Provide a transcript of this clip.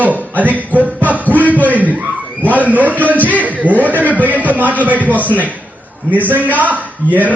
అది కుప్ప కూలిపోయింది. వాళ్ళ నోట్లోంచి ఓటమి భయంతో మాటలు బయటకు వస్తున్నాయి. నిజంగా.